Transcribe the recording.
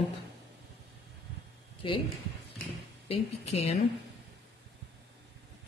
Ok? Bem pequeno.